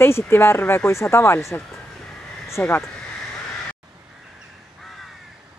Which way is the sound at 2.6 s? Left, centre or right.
Left.